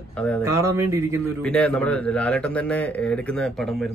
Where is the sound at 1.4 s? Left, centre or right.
Centre.